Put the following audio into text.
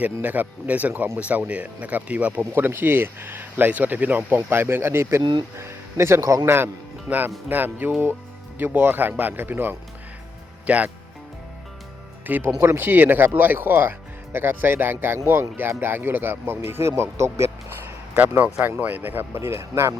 ห็นนะครับในส่วนของมือเซาเนี่ยนะครับที่ว่าผมคนลำชีไหลสดให้พี่น้องปองปลายเบิงอันนี้เป็น ในส่วนของน้ำอยู่บ่อข้างบ้านครับพี่น้อง จาก ที่ผมคนลำชีนะครับร้อยข้อนะครับใส่ด่างกลางม่วงยามด่างอยู่แล้วก็หมองนี้คือหมองตกเบ็ด กับน้องสร้างหน่อยนะครับวันนี้เนี่ยน้ำ